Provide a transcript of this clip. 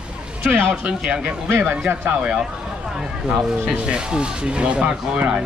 最后剩一人客，有买完才走的哦。好，谢谢。500块来。